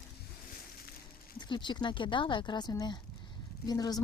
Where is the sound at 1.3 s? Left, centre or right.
Left.